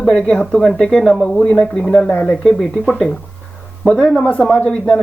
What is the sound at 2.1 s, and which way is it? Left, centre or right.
Speech, left.